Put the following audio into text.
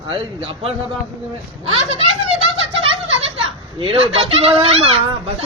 అది అప్పని సదాస్తుంది. ఏడో bus పోదామమ్మా, bus.